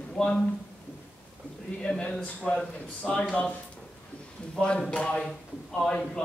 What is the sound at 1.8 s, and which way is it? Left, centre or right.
Speech, left.